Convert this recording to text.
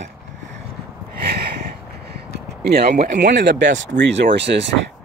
You know, one of the best resources.